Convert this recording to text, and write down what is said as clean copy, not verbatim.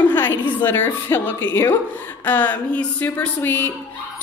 Heidi's litter, if he'll look at you. He's super sweet.